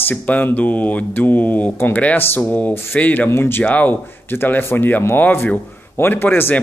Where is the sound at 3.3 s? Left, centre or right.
Left.